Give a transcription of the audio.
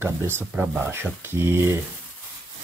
Cabeça para baixo aqui.